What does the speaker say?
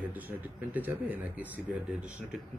ডিহাইড্রেশনের ট্রিটমেন্টে যাবে নাকি সিভিয়ার ডিহাইড্রেশনের ট্রিটমেন্টে।